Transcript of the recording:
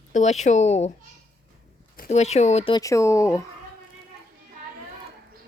ตัวโชว์ ตัวโชว์ ตัวโชว์